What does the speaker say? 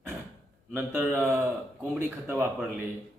नंतर कोंबडी खतं वापरले.